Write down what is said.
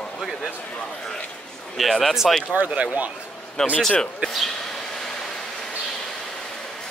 Look at this rocker. Yeah, that's like the car that I want. No, me too.